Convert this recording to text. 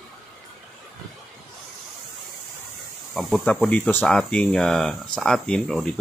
Papunta po dito sa atin o dito.